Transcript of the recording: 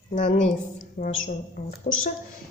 На низ вашого аркуша.